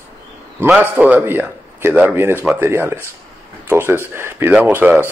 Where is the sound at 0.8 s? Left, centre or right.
Centre.